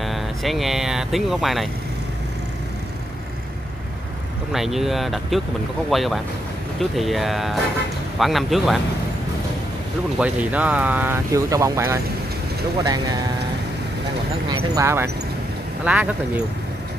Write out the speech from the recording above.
Sẽ nghe tiếng của gốc mai này. Gốc này như đợt trước thì mình có quay các bạn. Lúc trước thì khoảng năm trước các bạn. Lúc mình quay thì nó chưa có cho bông bạn ơi. Lúc nó đang vào tháng 2 tháng 3 các bạn. Nó lá rất là nhiều.